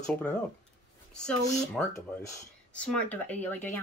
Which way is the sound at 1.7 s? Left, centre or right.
Centre.